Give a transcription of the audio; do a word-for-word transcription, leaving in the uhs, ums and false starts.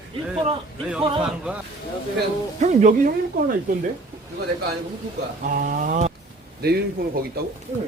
일 퍼랑 왜 여기서 하는 거야? 형님, 여기 형님 거 하나 있던데? 그거 내 거 아니고 후쿠 거야. 아. 내 유니폼이 거기 있다고?